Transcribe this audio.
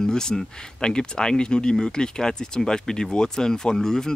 Müssen. Dann gibt es eigentlich nur die Möglichkeit, sich zum Beispiel die Wurzeln von Löwen